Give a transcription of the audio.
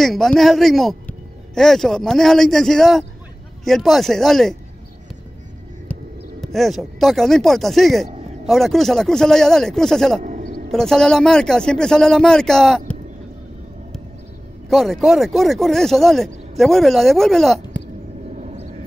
Maneja el ritmo. Eso, maneja la intensidad y el pase, dale. Eso, toca, no importa, sigue. Ahora crúzala, crúzala ya, dale, crúzasela. Pero sale a la marca, siempre sale a la marca. Corre, corre, corre, corre, eso, dale. Devuélvela, devuélvela.